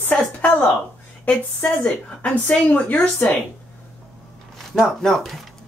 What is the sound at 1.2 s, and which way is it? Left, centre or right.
A woman's voice, left.